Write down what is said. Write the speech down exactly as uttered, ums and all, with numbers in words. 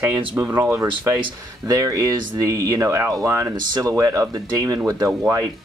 Hands moving all over his face. There is the, you know, outline and the silhouette of the demon with the white